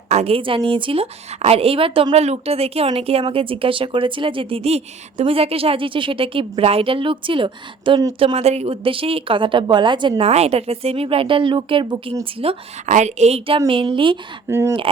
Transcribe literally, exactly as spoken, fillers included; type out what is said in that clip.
আগেই জানিয়েছিল। আর এইবার তোমরা লুকটা দেখে অনেকেই আমাকে জিজ্ঞাসা করেছিলে যে দিদি, তুমি যাকে সাজিয়েছো সেটা কি ব্রাইডাল লুক ছিল? তো তোমাদের উদ্দেশ্যেই কথাটা বলা যে না, এটা একটা সেমি ব্রাইডাল লুকের বুকিং ছিল। আর এইটা মেনলি।